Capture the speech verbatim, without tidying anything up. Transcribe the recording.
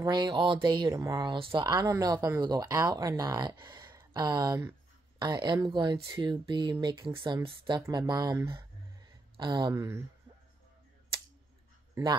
Rain all day here tomorrow, so I don't know if I'm gonna go out or not. Um, I am going to be making some stuff my mom, um, not